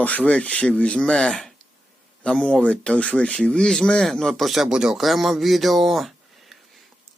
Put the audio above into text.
Швидше візьме, замовить, той швидше візьме. Ну, про це буде окреме відео.